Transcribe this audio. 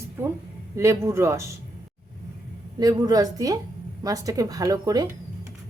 Spoon লেবুর রস। লেবুর রস দিয়ে মাছটাকে ভালো করে।